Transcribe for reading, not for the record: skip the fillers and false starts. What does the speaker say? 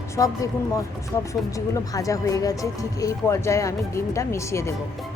সব দেখুন সব সবজিগুলো ভাজা হয়ে গেছে। ঠিক এই পর্যায়ে আমি ডিমটা মিশিয়ে দেব।